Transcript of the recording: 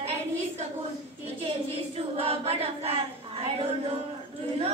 And his cocoon, he changes to a butterfly. I don't know. Do you know?